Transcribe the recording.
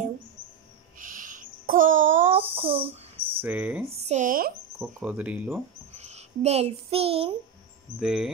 Coco. C. C. Cocodrilo. Delfín. D.